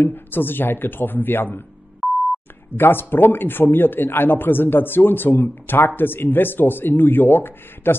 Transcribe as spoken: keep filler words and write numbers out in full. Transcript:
Zur Sicherheit getroffen werden. Gazprom informiert in einer Präsentation zum Tag des Investors in New York, dass